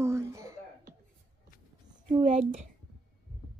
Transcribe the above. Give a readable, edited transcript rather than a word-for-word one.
Red.